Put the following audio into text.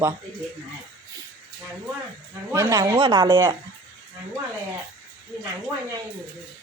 บ่ หนังว่าหนัง เห็นหนังงัวหนาแหละ หนังว่าแหละมีหนังว่าไงนี่